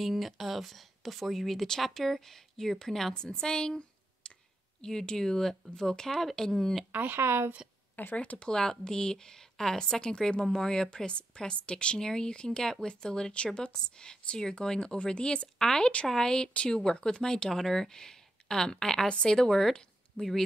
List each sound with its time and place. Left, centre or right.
0.0 s speech: centre
6.9 s speech: right
7.2 s a woman's voice: right
7.9 s a sound: left
8.2 s a woman's voice: left
8.5 s a woman's voice: centre
19.0 s a woman's voice: left
19.3 s speech: centre